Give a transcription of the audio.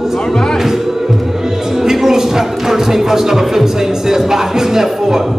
All right. Hebrews chapter 13, verse number 15 says, by him therefore